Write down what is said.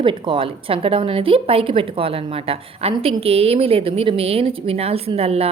పెట్టుకోవాలి. చంక డౌన్ అనేది పైకి పెట్టుకోవాలన్నమాట. అంతే, ఇంకేమీ లేదు. మీరు మెయిన్ వినాల్సిందల్లా.